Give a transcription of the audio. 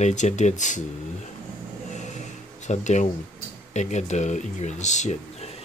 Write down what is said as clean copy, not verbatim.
内建电池，3.5 mm 的音源线。